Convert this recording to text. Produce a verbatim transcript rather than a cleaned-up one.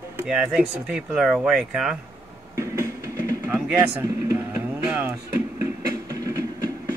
Yeah, I think some people are awake, huh? I'm guessing. Uh, who knows?